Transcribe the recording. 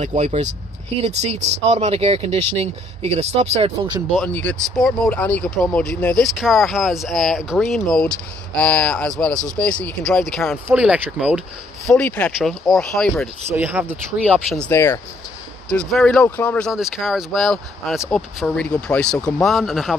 Wipers, heated seats, automatic air conditioning, you get a stop start function button, you get sport mode and EcoPro mode. Now this car has green mode as well, so basically you can drive the car in fully electric mode, fully petrol or hybrid, so you have the three options there. There's very low kilometers on this car as well, and it's up for a really good price, so come on and have